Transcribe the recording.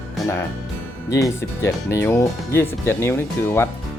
ขนาด 27 นิ้ว 27 นิ้วนี่คือวัด